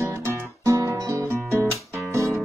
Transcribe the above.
(no speech)